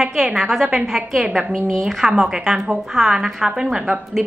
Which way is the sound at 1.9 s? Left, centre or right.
Centre.